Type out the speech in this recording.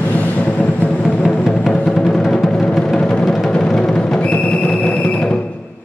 (no speech)